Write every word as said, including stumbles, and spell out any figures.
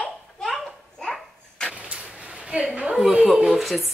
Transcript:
Good morning. Look what Wolf just